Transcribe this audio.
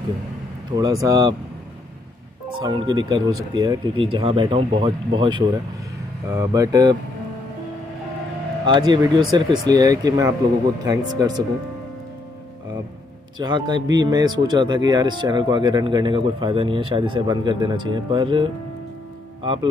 थोड़ा सा साउंड की दिक्कत हो सकती है क्योंकि जहाँ बैठा हूँ बहुत बहुत शोर है। बट आज ये वीडियो सिर्फ इसलिए है कि मैं आप लोगों को thanks कर सकूँ। जहाँ कहीं भी मैं सोच रहा था कि यार इस चैनल को आगे रन करने का कोई फ़ायदा नहीं है, शायद इसे बंद कर देना चाहिए, पर आप।